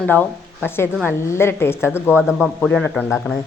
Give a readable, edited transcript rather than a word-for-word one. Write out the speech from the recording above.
ഉണ്ടാവും, പക്ഷേ ഇത് നല്ലൊരു ടേസ്റ്റ്. അത് ഗോതമ്പ് പൊടി കൊണ്ടിട്ട് ഉണ്ടാക്കണത്.